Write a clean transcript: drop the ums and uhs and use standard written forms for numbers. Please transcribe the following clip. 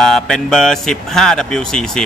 เป็นเบอร์ 15W40